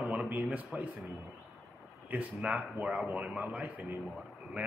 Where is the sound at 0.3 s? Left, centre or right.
Right.